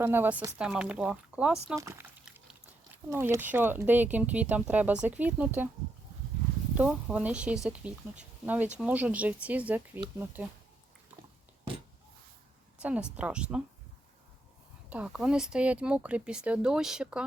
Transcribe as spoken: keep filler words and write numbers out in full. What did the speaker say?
Коренева система була класна. Ну, якщо деяким квітам треба заквітнути, то вони ще й заквітнуть. Навіть можуть живці заквітнути. Це не страшно. Так, вони стоять мокрі після дощика.